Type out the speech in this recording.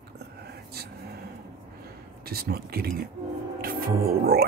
It's just not getting it to fall right.